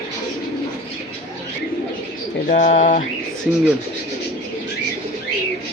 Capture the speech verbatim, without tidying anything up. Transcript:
এটা সিঙ্গেল।